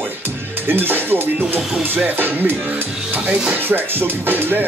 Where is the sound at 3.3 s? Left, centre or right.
Right.